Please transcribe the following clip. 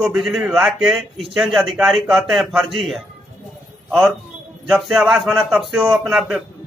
बिजली विभाग के एक्सचेंज अधिकारी कहते हैं फर्जी है, और जब से आवास बना तब से वो अपना।